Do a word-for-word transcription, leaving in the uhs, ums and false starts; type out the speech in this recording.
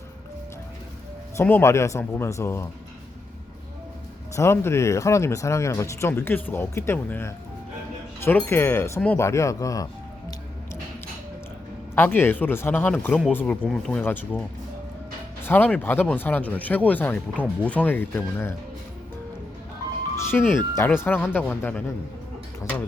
성모 마리아상 보면서 사람들이 하나님의 사랑이라는 걸 직접 느낄 수가 없기 때문에 저렇게 성모 마리아가 아기 예수를 사랑하는 그런 모습을 보면 통해 가지고 사람이 받아본 사랑 중에 최고의 사랑이 보통 모성애이기 때문에 신이 나를 사랑한다고 한다면은 감사합니다.